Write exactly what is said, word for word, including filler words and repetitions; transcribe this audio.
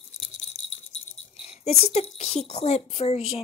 This is the key clip version.